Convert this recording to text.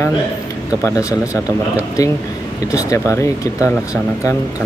Kepada sales atau marketing itu setiap hari kita laksanakan.